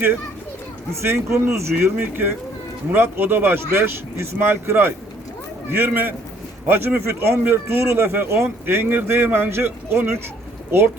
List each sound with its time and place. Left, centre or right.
1.0 s speech: right
1.8 s speech: right